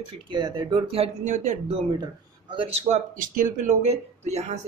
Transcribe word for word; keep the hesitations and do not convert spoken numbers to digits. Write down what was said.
Fit किया जाता है। डोर की हाइट कितनी होती है, दो मीटर। अगर इसको आप स्केल पे लोगे तो यहाँ से।